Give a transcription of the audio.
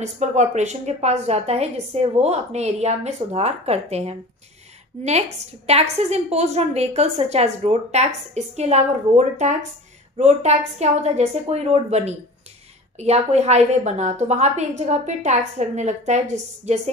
Municipal corporation के पास जाता है, जिससे वो अपने एरिया में सुधार करते हैं। Next, taxes imposed on vehicle such as road tax. इसके अलावा रोड टैक्स क्या होता है, जैसे कोई रोड बनी या कोई हाईवे बना तो वहां पे एक जगह पे टैक्स लगने लगता है, जैसे।